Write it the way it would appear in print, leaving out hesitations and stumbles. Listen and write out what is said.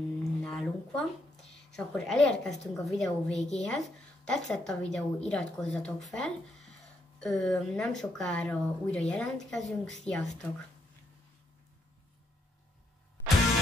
Nálunk van. És akkor elérkeztünk a videó végéhez. Tetszett a videó, iratkozzatok fel. Nem sokára újra jelentkezünk. Sziasztok!